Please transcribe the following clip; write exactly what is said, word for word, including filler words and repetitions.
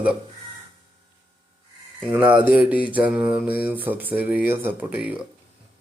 നിങ്ങൾ ആദ്യമായിട്ട് ഈ ചാനലാണ് സബ്സ്ക്രൈബ് ചെയ്യുക, സപ്പോർട്ട് ചെയ്യുക.